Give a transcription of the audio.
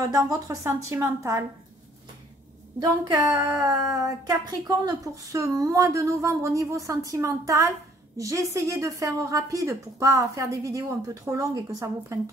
Dans votre sentimental. Donc, Capricorne, pour ce mois de novembre au niveau sentimental, j'ai essayé de faire rapide pour pas faire des vidéos un peu trop longues et que ça vous prenne